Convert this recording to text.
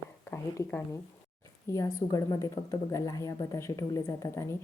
काही ठिकाणी या सुगडमध्ये फक्त बघा लाह्या बताशे ठेवले जातात आणि.